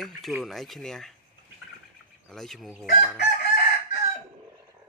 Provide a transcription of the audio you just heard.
ជួលខ្លួនឯងឈ្នះឥឡូវឈ្មោះហូមបាត់ហើយ។